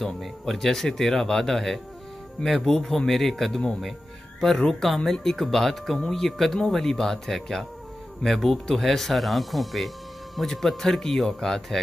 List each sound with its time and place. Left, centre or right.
0.0 s speech: centre
4.6 s speech: centre